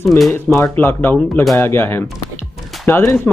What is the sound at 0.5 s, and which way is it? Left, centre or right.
Speech, left.